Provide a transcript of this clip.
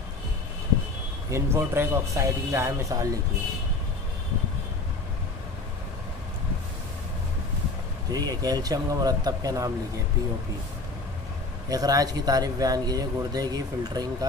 Amphoteric oxide की क्या है मिसाल लिखिए। ठीक है, कैल्शियम का मुरत्तब के नाम लिखिए, POP। अखराज की तारीफ बयान कीजिए, गुर्दे की फिल्टरिंग का।